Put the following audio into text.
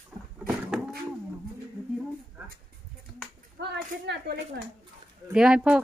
พ่ออาเช็ดหน้าตัวเล็กหน่อย เดี๋ยวให้พ่อ